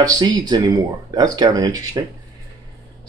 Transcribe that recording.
Seeds anymore. That's kind of interesting.